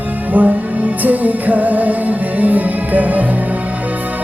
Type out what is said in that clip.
วันที่เคยมีกัน